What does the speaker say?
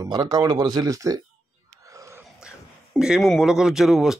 మరకామని పరిశీలిస్తే మేము ములకలచెరువు.